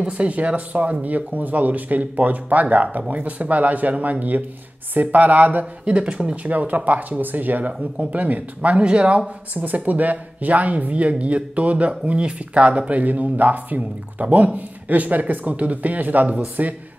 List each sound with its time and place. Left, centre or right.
0.0 s speech: right
5.9 s speech: right
6.3 s speech: right
9.5 s speech: right